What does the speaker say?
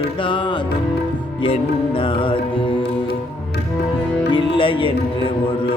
நாளும் எண்ணாது. இல்லை என்று ஒரு.